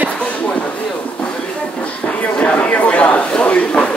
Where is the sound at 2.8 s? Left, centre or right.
Left.